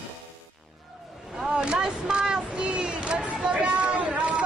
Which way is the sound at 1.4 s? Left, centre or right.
Right.